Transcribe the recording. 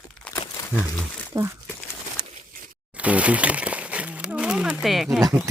งามเนาะ จ้ะ เปิดดูสิ โอ้ มาแตก หลังแ